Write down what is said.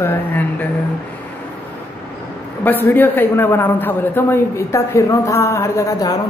And बस video कई गुना बना रहा था बोले तो मैं इतना फिर रहा था, हर जगह जा रहा।